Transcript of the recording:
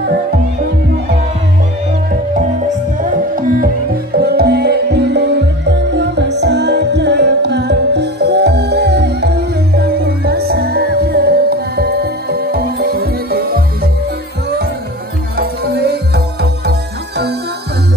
Golek duit kanggo masa depan. Golek duit kanggo masa depan.